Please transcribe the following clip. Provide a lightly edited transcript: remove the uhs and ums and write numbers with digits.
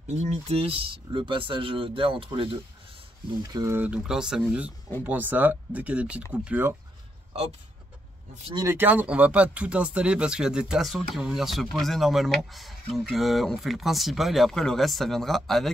Limiter le passage d'air entre les deux. Donc là on s'amuse, on prend ça, dès qu'il y a des petites coupures, hop, on finit les cadres. On va pas tout installer parce qu'il y a des tasseaux qui vont venir se poser normalement. Donc on fait le principal et après le reste ça viendra avec.